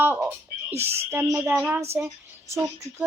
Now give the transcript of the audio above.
İstenmeden çok.